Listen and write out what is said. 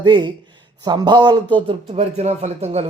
సంభావనలతో తృప్తిపరిచిన ఫలితం కలుగుతుంది.